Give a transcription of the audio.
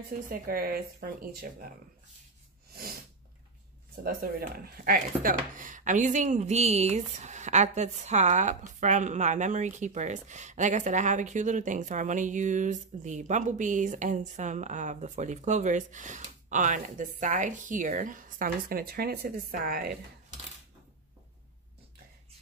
Two stickers from each of them. So that's what we're doing. All right, so I'm using these at the top from my memory keepers. And like I said, I have a cute little thing. So I want to use the bumblebees and some of the four-leaf clovers on the side here. So I'm just going to turn it to the side.